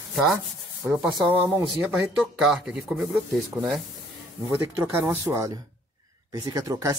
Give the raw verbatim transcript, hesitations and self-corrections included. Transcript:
Tá? Depois eu vou passar uma mãozinha pra retocar, que aqui ficou meio grotesco, né? Não vou ter que trocar no assoalho. Pensei que ia trocar.